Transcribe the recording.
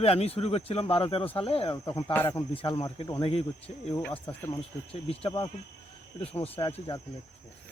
আমি শুরু করছিলাম 12-13 সালে, তখন তার এখন বিশাল মার্কেট, অনেকেই করছে, এও আস্তে আস্তে মানুষ করছে। বীজটা পাওয়া খুব একটু সমস্যা আছে, যার ফলে একটু সমস্যা।